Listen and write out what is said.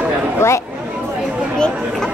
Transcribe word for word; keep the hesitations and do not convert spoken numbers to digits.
What?